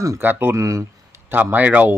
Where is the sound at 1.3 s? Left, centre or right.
Right.